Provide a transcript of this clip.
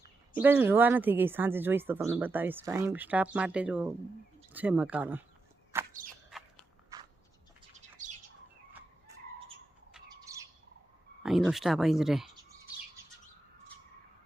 એ બાજુ જોવા નથી ગઈ, સાંજે જોઈશ તો તમને બતાવીશ. પણ અહીં સ્ટાફ માટે જો છે મકાનો. અહીંનો સ્ટાફ અહીં જ રહે.